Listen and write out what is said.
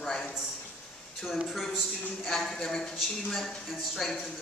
Rights to improve student academic achievement and strengthen the